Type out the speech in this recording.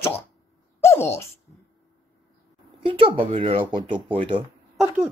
¡Vamos! Y ya va a ver cuánto puedo.